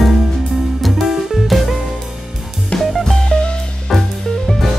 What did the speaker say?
(no speech)